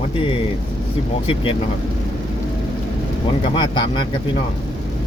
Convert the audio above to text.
วันที่16 17เนาะครับ ฝนก็มาตามนัดครับพี่น้อง